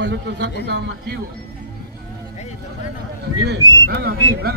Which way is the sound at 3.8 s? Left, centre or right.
Right.